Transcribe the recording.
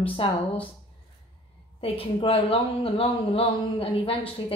Themselves, they can grow long and long and long, and eventually